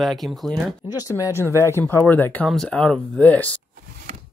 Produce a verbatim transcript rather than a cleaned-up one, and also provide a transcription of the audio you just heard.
Vacuum cleaner. And just imagine the vacuum power that comes out of this.